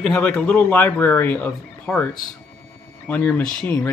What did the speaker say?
You can have like a little library of parts on your machine ready.